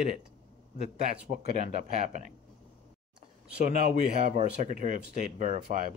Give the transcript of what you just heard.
It that that's what could end up happening. So now we have our Secretary of State VerifyBlue.